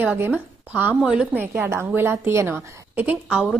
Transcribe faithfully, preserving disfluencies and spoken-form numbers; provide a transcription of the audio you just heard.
ඒ වගේම පාම් ඔයිලුත් මේකේ අඩංගු වෙලා තියෙනවා. ඉතින් අවුරුදු